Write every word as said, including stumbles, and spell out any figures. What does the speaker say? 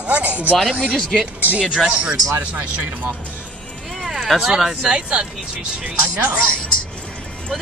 Why didn't we just get the address for Gladys Knight's Chicken and Waffles? Yeah. That's what I said. Knight's on Peachtree Street. I know. Right.